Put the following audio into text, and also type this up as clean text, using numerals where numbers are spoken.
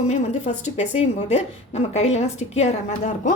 வந்து ஃபஸ்ட்டு பிசையும் போது நம்ம கையிலலாம் ஸ்டிக்கி ஆகிற மாதிரி தான் இருக்கும்.